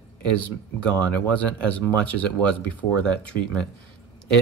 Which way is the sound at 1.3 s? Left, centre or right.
Left.